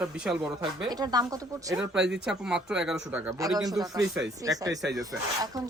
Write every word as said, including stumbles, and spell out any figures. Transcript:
বিশাল বড় থাকবে। এটার দাম কত পড়ছে? এটার প্রাইস দিচ্ছে আপু মাত্র এগারোশো টাকা। বডি কিন্তু ফ্রি সাইজ, একটাই সাইজ আছে। এখন।